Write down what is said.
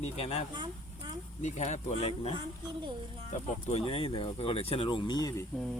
นี่แค่น่า น้ำ นี่แค่ตัวเล็กนะ น้ำกินหรือน้ำ ถ้าปบตัวใหญ่เดี๋ยวคอลเลคชันโรงมีดิ อืม